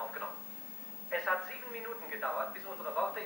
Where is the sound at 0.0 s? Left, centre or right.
Centre.